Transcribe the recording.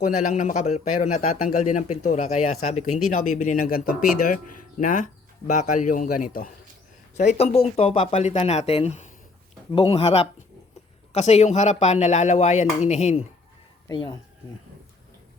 Ko na lang na makapal, pero natatanggal din ang pintura, kaya sabi ko hindi na ako bibili ng ganitong feeder na bakal yung ganito. So itong buong to papalitan natin buong harap. Kasi yung harapan nalalawayan ng inahin. Ayun.